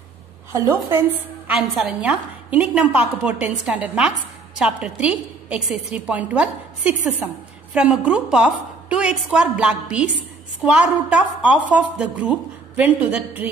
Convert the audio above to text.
Hello friends, I am Saranya. இன்னைக்கு நம்ம பார்க்க போற 10th standard maths chapter 3 exercise 3.12 6th sum. From a group of 2x square black bees, square root of half of the group went to the tree.